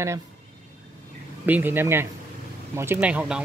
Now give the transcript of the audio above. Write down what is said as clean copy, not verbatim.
Anh em. Pin thì 5.000. Mọi chức năng hoạt động.